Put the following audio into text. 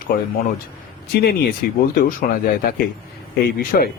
করেন মনোজ। চিনে নিয়েছি বলতেও শোনা যায় তাকে। এই বিষয়ে।